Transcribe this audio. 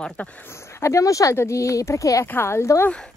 Abbiamo scelto di, perché è caldo.